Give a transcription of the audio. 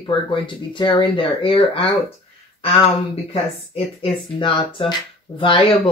People are going to be tearing their hair out because it is not viable.